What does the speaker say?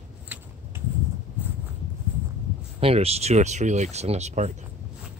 I think there's 2 or 3 lakes in this park.